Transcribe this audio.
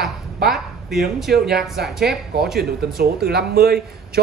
Bát, tiếng, chế độ nhạc, giải chép, có chuyển đổi tần số từ 50 cho.